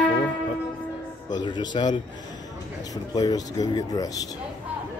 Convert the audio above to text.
Oh, buzzer just sounded. That's for the players to go get dressed.